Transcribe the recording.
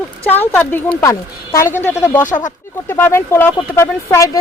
চাল তার দ্বিগুণ পানি, তাহলে কিন্তু এটাতে বসা ভাত করতে পারবেন, পোলাও করতে পারবেন, ফ্রাইড।